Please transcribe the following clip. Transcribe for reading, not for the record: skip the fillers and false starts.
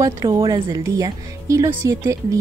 Horas del día y los 7 días.